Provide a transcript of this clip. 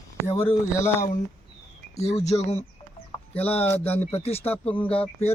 ఎవరు ఎలా ఏ ఉద్యోగం ఎలా దాన్ని ప్రతిష్టాత్మకంగా పేరు.